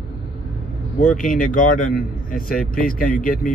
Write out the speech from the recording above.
Working in the garden and say, please can you get me